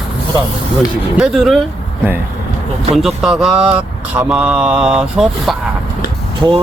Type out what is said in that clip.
이런 식으로. 패드를 네. 던졌다가 감아서 빡.